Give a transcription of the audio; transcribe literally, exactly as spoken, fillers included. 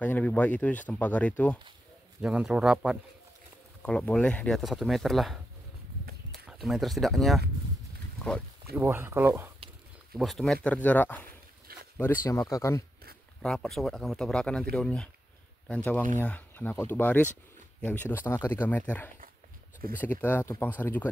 Makanya lebih baik itu sistem pagar itu jangan terlalu rapat. Kalau boleh di atas satu meter lah, satu meter setidaknya. Kalau di bawah, kalau di bawah satu meter jarak barisnya, maka kan rapat sobat, akan bertabrakan nanti daunnya dan cabangnya. Nah, kalau untuk baris ya bisa dua setengah ke tiga meter supaya bisa kita tumpang sari juga.